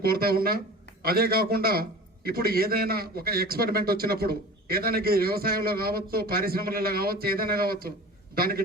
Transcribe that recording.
కోరుతా ఉన్నా. అదే కాకుండా ఇప్పుడు ఏదైనా ఒక ఎక్స్పెరిమెంట్ వచ్చినప్పుడు, ఏదైనా వ్యవసాయంలో కావచ్చు, పరిశ్రమలలో కావచ్చు, ఏదైనా కావచ్చు, దానికి.